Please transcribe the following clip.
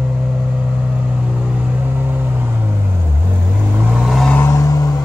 (no speech)